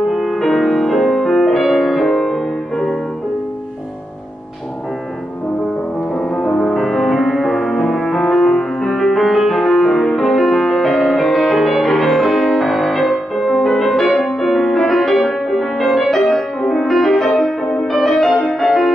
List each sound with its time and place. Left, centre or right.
0.1 s music: centre
6.1 s music: centre
6.7 s music: centre